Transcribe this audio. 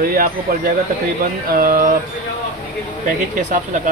तो ये आपको पड़ जाएगा तकरीबन पैकेज के हिसाब से लगा।